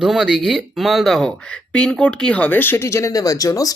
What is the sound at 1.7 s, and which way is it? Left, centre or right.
Speech, centre.